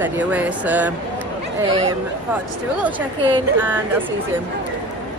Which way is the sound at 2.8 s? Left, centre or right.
Centre.